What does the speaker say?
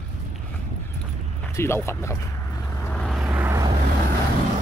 ที่เลาขวัญนะครับ